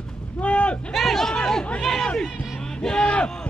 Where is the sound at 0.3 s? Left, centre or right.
Left.